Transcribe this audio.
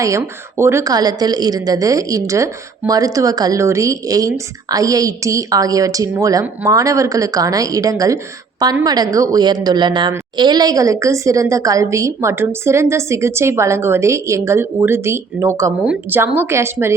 ஒரு காலத்தில் இருந்தது. இன்று மருத்துவக் கல்லூரி, எய்ம்ஸ், IIT ஆகியவற்றின் மூலம் மாணவர்களுக்கான இடங்கள் பன்மடங்கு உயர்ந்துள்ளன. ஏழைகளுக்கு சிறந்த கல்வி மற்றும் சிறந்த சிகிச்சை வழங்குவதே எங்கள் உறுதி நோக்கமும். ஜம்மு காஷ்மீரில்.